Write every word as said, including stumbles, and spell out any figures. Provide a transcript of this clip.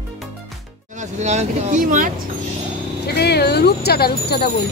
কি মাছ? এটা রূপচাঁদা, রূপচাঁদা বলছি।